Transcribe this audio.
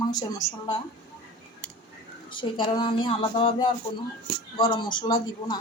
মাংসের মশলা, সেই কারণে আমি আলাদাভাবে আর কোনো গরম মশলা দিব না।